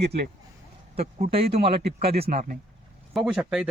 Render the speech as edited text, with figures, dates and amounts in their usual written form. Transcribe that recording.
घेतले तर कुठेही तुम्हाला टिपका दिसणार नाही. बघू शकता इथं.